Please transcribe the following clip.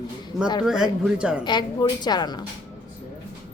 মাত্র 1 ভরি 4 আনা। 1 ভরি 4 আনা।